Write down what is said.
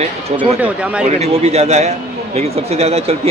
छोटे होते हैं, क्वालिटी वो भी ज़्यादा है, लेकिन सबसे ज़्यादा चलती है।